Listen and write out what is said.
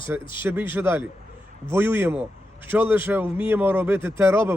Ще більше далі. Воюємо. Що лише вміємо робити, те робимо.